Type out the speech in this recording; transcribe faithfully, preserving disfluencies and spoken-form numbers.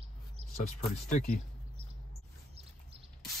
Stuff's pretty sticky.